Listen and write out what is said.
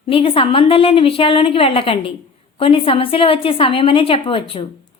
మీకు సంబంధం లేని విషయాల్లోనికి వెళ్ళకండి. కొన్ని సమస్యలు వచ్చే సమయమనే చెప్పవచ్చు.